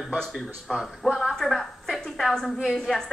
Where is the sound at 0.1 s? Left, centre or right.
Centre.